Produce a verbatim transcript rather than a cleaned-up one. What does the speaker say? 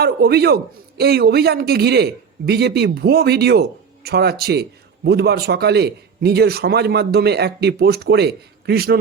অভিযোগ, এই অভিযানকে ঘিরে বিজেপি ভুয়ো ভিডিও ছড়াচ্ছে। বুধবার সকালে নিজের সমাজ মাধ্যমে একটি পোস্ট করে কৃষ্ণ।